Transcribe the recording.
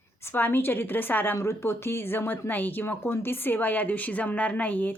स्वामी चरित्र सारामृत पोथी जमत नाही किंवा कोणतीच सेवा या दिवशी जमणार नाही आहे.